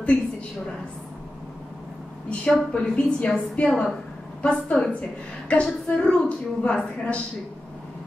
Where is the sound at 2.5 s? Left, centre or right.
Centre.